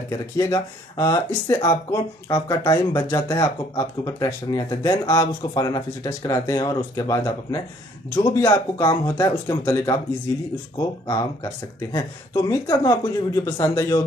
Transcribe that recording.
करके रखिएगा। इससे आपको आपका टाइम बच जाता है, आपको आपके ऊपर प्रेशर नहीं आता। Then आप उसको फॉरेन ऑफिस से टेस्ट कराते हैं और उसके बाद आप अपने जो भी आपको काम होता है उसके मुतल्लिक आप इजीली उसको काम कर सकते हैं। तो उम्मीद करता हूँ आपको ये वीडियो पसंद आई होगी।